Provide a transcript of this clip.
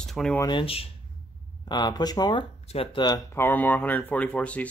21-inch push mower. It's got the PowMr 144cc